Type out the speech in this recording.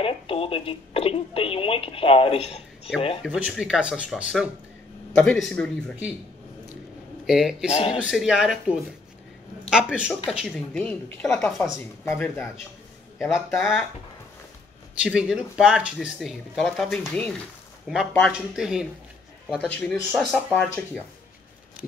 Área toda de 31 hectares, certo? Eu vou te explicar essa situação. Tá vendo esse meu livro aqui? Esse livro seria a área toda. A pessoa que está te vendendo, o que que ela está fazendo, na verdade? Ela está te vendendo parte desse terreno. Então ela está vendendo uma parte do terreno. Ela está te vendendo só essa parte aqui, ó.